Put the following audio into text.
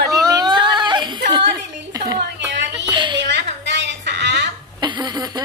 ดิลิ้นโชว์ดิลิ้นโชว์ดิลิ้นโชว์ไงวะนี่เรมาทำได้นะครับ